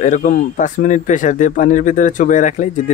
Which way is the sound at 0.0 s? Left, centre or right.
Left.